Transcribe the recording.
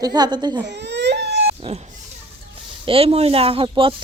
তুই খা, তুই খা। এই মহিলা আহার পর।